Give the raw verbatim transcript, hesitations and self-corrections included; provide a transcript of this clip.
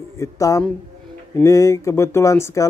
hitam. Ini kebetulan sekali.